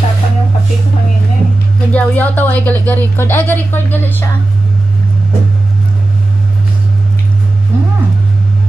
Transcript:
Tapang yung kape ko kanina eh. Nagyaw-yaw taw ay gali ga-record. Ay, ga-record gali siya.